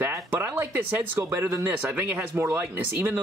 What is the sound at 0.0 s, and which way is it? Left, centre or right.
Speech, right.